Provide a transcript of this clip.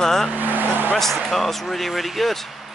That, the rest of the car is really, really good.